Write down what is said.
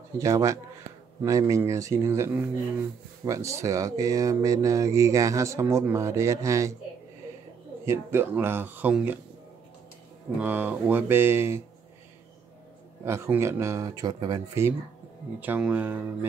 Xin chào bạn, hôm nay mình xin hướng dẫn bạn sửa cái main Giga H61 MDS2, hiện tượng là không nhận USB, không nhận chuột và bàn phím trong.